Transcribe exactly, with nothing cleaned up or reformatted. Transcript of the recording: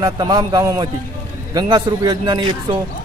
તમામ ગામોમાંથી ગંગા સ્વરૂપ યોજનાની એકસો.